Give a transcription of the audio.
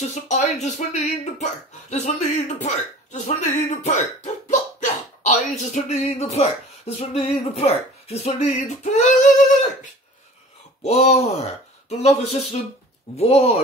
I just believe the part. Just believe the part. Just believe the part. I just believe the part. Just believe the part. Just believe the part. War. The love system. War.